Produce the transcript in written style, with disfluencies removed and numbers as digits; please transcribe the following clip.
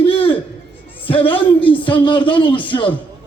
Seven insanlardan oluşuyor.